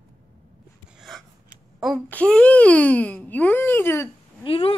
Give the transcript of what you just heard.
Okay, you need to. You don't.